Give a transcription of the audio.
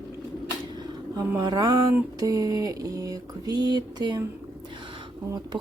Амаранти і квіти. От.